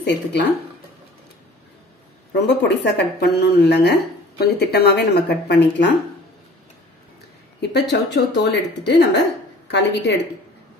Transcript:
சேர்த்துக்கலாம். ரொம்ப பொடிசாக கட் பண்ணணும்னு இல்லைங்க, கொஞ்சம் திட்டமாகவே நம்ம கட் பண்ணிக்கலாம். இப்போ சௌச்சௌ தோல் எடுத்துட்டு நம்ம கழுவிட்டு எடுத்து.